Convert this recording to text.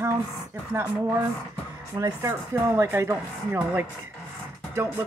Pounds, if not more. When I start feeling like I don't, you know, like don't look